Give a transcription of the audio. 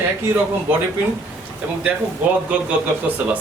একই রকম body print এবং দেখো গদ গদ গদ গদ করছে।